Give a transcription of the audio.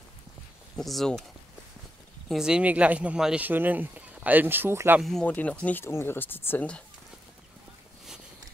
So, hier sehen wir gleich nochmal die schönen alten Schuchlampen, wo die noch nicht umgerüstet sind.